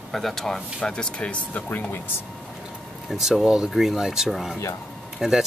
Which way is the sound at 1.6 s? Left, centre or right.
Left.